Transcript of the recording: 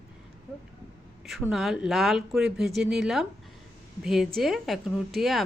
সোনা লাল করে ভেজে নিলাম। ভেজে এখন উঠিয়ে।